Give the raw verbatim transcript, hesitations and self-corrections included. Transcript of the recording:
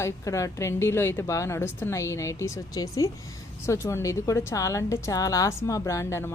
ఇక్కడ ట్రెండీలో అయితే బాగా నడుస్తున్నాయి ఈ నైటీస్ వచ్చేసి. సో చూడండి, ఇది కూడా చాలా అంటే చాలా ఆస్మా బ్రాండ్ అనమాట.